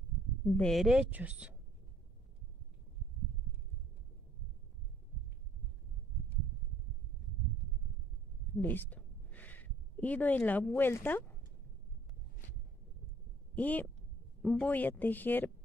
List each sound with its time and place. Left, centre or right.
0.6 s speech: centre
8.5 s a woman's voice: centre
13.6 s speech: centre